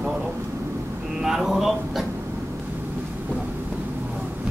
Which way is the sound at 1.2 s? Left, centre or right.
Centre.